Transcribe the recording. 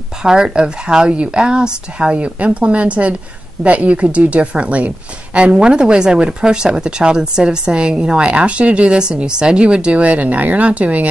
Part of how you asked, how you implemented, that you could do differently? And one of the ways I would approach that with the child, instead of saying, you know, I asked you to do this and you said you would do it and now you're not doing